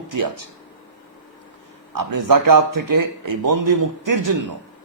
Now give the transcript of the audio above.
মুক্তি আছে। আপনি যাকাত থেকে এই বন্দি মুক্তির জন্য।